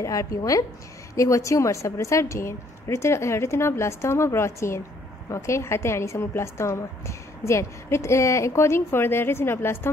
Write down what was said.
RB1 اللي هو tumor suppressor gene، retinoblastoma protein، okay، حتى يعني يسموه blastoma. زين، encoding for the retinoblastoma.